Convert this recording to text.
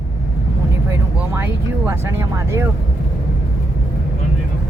મુનિભાઈનું ગોમ આવી ગયું, વાસણિયા મહાદેવ.